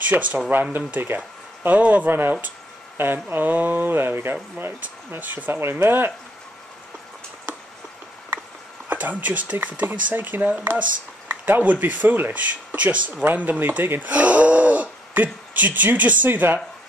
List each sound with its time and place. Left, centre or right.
0.1 s speech: right
1.7 s speech: right
2.0 s speech: right
5.6 s speech: right
8.8 s speech: right